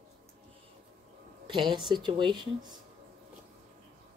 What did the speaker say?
Past situations.